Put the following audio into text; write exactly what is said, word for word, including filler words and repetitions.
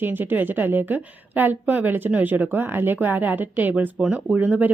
ചീനച്ചട്ടി വെച്ചിട്ട് അതിലേക്ക് ഒരല്പം വെളിച്ചെണ്ണ ഒഴിച്ചെടുക്കുക. അതിലേക്ക് ഒരു അര ടേബിൾ സ്പൂണ് ഉഴുന്നുപരിപ്പ്.